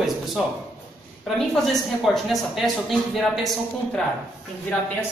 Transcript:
Pessoal, para mim fazer esse recorte nessa peça, eu tenho que virar a peça ao contrário. Tem que virar a peça.